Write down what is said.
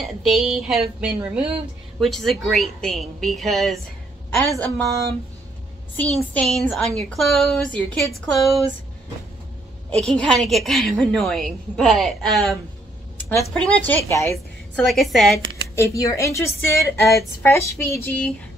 They have been removed, which is a great thing because as a mom, seeing stains on your clothes, your kids' clothes, it can kind of get kind of annoying. But that's pretty much it, guys. So like I said, if you're interested, it's Freshfiji.